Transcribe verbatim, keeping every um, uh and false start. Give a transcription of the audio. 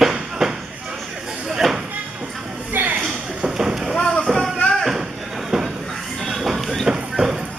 Come on, let's go, Dave!